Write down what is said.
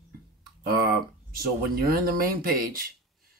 So when you're in the main page,